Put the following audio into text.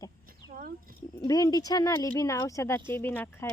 भेंडी छान आली बिना औषधाची, बिना खाय.